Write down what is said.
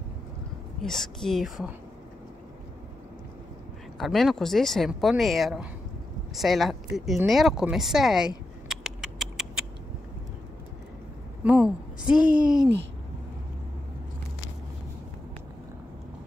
Che schifo. Ecco, almeno così sei un po' nero. Sei il nero come sei. Mosini.